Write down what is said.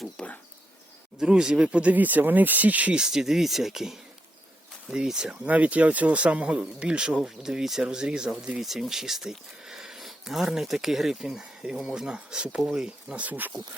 Супер. Друзі, ви подивіться, вони всі чисті, дивіться який. Дивіться, навіть я оцього самого більшого, дивіться, розрізав, дивіться, він чистий. Гарний такий гриб, його можна суповий на сушку.